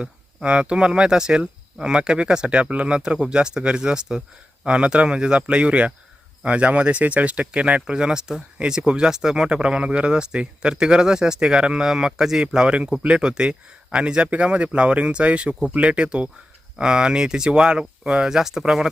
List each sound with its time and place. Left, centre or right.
0.4 s speech: right